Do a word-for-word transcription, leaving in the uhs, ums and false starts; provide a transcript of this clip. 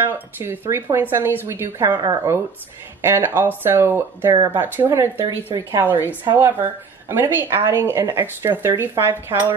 Out to three points on these, we do count our oats, and also they're about two hundred thirty-three calories. However, I'm gonna be adding an extra thirty-five calories.